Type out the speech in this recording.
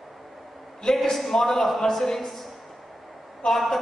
Latest model of Mercedes parked up.